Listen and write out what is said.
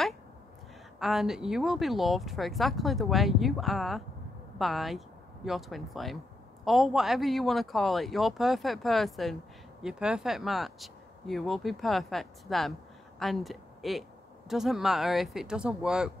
And you will be loved for exactly the way you are by your twin flame, or whatever you want to call it, your perfect person, your perfect match. You will be perfect to them. And it doesn't matter if it doesn't work.